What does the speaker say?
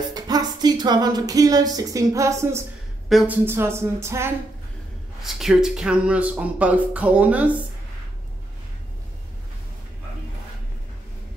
Capacity 1200 kilos, 16 persons, built in 2010. Security cameras on both corners.